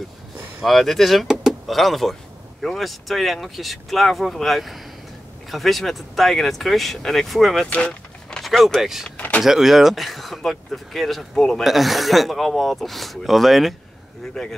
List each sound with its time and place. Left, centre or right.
0.7 s speech: centre
1.4 s door: centre
2.6 s speech: centre
7.6 s vehicle: left
8.4 s speech: centre
9.1 s vehicle: left
9.4 s speech: centre
11.6 s speech: centre